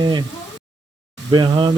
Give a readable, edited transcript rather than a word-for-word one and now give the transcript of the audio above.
Behind.